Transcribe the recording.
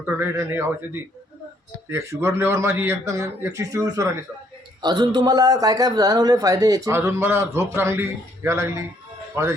Nutrilite आणि औषधी, एक शुगर लेवल माझी एकदम 124वर आली सर. अजून तुम्हाला काय काय जाणवले फायदे याचे? अजून मला झोप चांगली या लागली माझं.